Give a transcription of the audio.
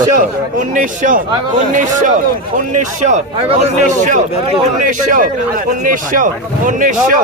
1900, 1900, 1900, 1900, 1900, 1900, 1900।